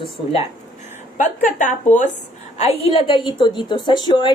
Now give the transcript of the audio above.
Susulat. Pagkatapos ay ilagay ito dito sa short.